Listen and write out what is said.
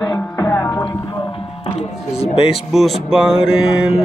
This is a bass boost button.